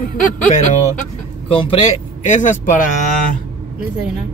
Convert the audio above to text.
Pero compré esas para desayunar.